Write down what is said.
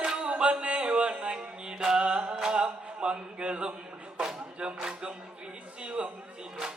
രൂപനെ വണങ്ങിടാം. മംഗളം പഞ്ചമുഖം Shri ശിവം ശിവം.